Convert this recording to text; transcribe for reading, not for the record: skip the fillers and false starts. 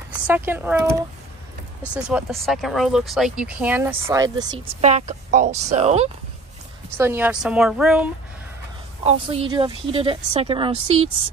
Second row, this is what the second row looks like. You can slide the seats back also, so then you have some more room. Also, you do have heated second row seats.